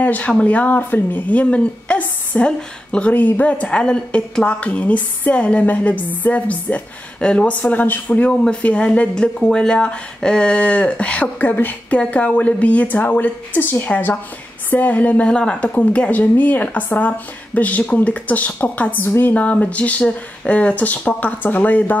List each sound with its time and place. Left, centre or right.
0.0 s speech: left